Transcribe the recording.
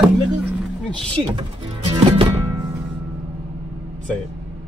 Nigga. Shit. Say it.